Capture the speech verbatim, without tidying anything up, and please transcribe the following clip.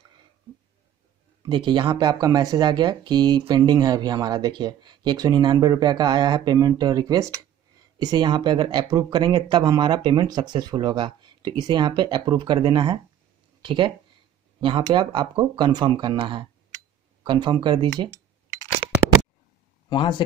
देखिए यहाँ पे आपका मैसेज आ गया कि पेंडिंग है अभी हमारा। देखिए एक सौ निन्यानवे रुपये का आया है पेमेंट रिक्वेस्ट। इसे यहाँ पे अगर अप्रूव करेंगे तब हमारा पेमेंट सक्सेसफुल होगा। तो इसे यहाँ पे अप्रूव कर देना है, ठीक है। यहाँ पे अब आपको कंफर्म करना है, कंफर्म कर दीजिए। वहाँ से।